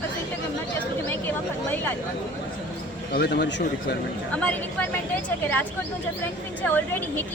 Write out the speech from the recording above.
ઇન્ટરવ્યૂમાં અત્યાર સુધીમાં એકેય વખત મળ્યા જ નથી. હવે તમારી શું રિક્વાયરમેન્ટ છે? અમારી રિક્વાયરમેન્ટ એ છે કે રાજકોટનું જે ફ્રેન્કફિન છે, ઓલરેડી હિટ.